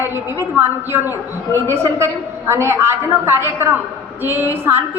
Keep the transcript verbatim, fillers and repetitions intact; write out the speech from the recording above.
વિવિધ વાનગીઓનું નિર્દેશન કર્યું અને આજનો કાર્યક્રમ જે શાંતિ.